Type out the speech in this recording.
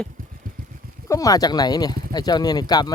ก็มาจากไหนเนี่ยไอ้เจ้าเนี่ยนี่กลับมา